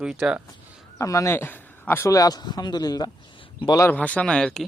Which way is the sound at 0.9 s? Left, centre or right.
Left.